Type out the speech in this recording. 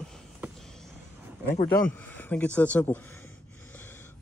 I think we're done. I think it's that simple.